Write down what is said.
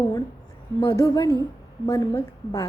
2. Madhubani Manmad Bagh.